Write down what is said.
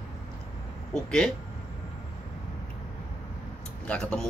Oke. Nggak ketemu.